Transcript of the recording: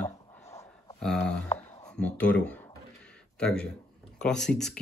motoru. Takže klasický.